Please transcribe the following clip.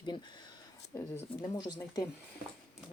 Він не можу знайти.